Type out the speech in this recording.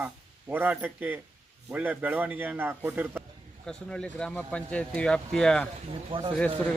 ಹೋರಾಟಕ್ಕೆ ಒಳ್ಳೆಯ ಬೆಳವಣಿಗೆಯನ್ನು ಕೊಟ್ಟಿರ್ತಾರೆ. ಕಸನಹಳ್ಳಿ ಗ್ರಾಮ ಪಂಚಾಯತಿ ವ್ಯಾಪ್ತಿಯ ಸದಸ್ಯರು.